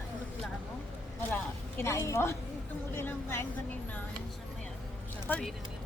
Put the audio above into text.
Plano? Wala. Kinain mo? Tumuloy lang kain kanina sa may ano, sa piling.